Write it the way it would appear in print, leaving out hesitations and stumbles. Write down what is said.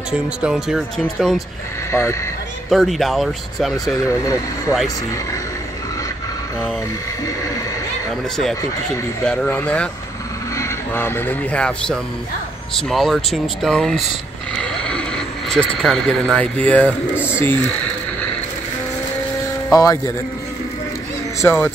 Tombstones here. Tombstones are $30, so I'm going to say they're a little pricey. I'm going to say I think you can do better on that. And then you have some smaller tombstones, just to kind of get an idea. See. Oh, I get it. So it's